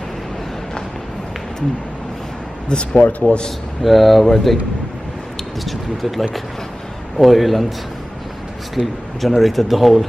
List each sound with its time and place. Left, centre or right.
2.7 s speech: centre
3.1 s a man's voice: left
3.8 s speech: centre
5.6 s speech: centre
8.7 s speech: centre